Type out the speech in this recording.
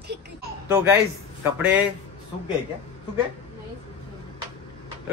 तो गाइज कपड़े सूख गए क्या? सूख गए? नहीं। तो।